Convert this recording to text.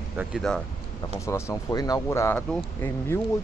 Daqui da Consolação foi inaugurado em